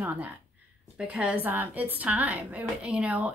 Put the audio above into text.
On that, because it's time, you know.